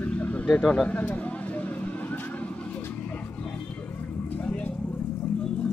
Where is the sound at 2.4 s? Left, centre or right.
Left.